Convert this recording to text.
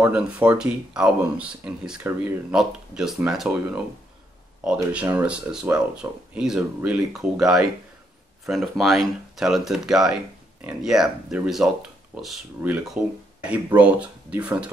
More than 40 albums in his career, not just metal, you know, other genres as well. So he's a really cool guy, friend of mine, talented guy, and yeah, the result was really cool. He brought different